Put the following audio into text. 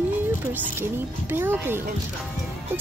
Super skinny building.